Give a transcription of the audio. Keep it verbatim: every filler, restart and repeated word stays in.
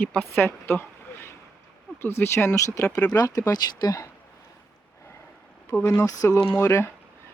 Пасетто. Ну, тут, звичайно, що треба прибрати, бачите, повиносило море.